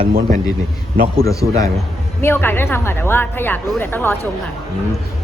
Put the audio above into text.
ม้วนแผ่นดินนี่น็อกคู่ต่อสู้ได้ไหม มีโอกาสก็จะทำค่ะแต่ว่าถ้าอยากรู้เนี่ยต้องรอชมค่ะ อืม